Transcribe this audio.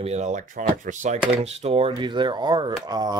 Maybe an electronics recycling store. There are